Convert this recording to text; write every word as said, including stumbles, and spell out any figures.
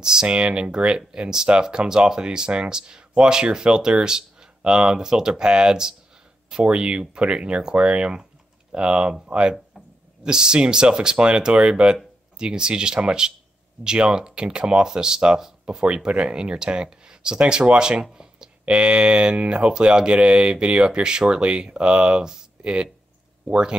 Sand and grit and stuff comes off of these things. Wash your filters, um, the filter pads, before you put it in your aquarium. Um, I this seems self-explanatory, but you can see just how much junk can come off this stuff before you put it in your tank. So thanks for watching, and hopefully I'll get a video up here shortly of it working.